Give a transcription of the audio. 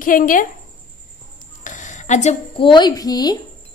लिखेंगे। और जब कोई भी